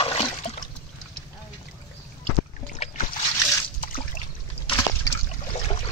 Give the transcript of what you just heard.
(no speech)